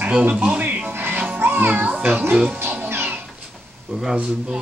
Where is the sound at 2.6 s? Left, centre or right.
Right.